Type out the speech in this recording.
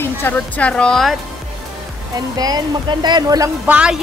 Charot-charot. And then, maganda yan. Walang bayad.